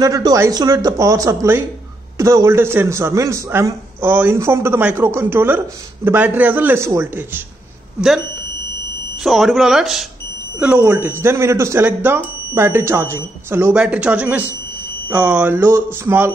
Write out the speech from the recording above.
In order to isolate the power supply to the voltage sensor, means I'm informed to the microcontroller the battery has a less voltage. Then so audible alerts the low voltage. Then we need to select the battery charging. So low battery charging means low small.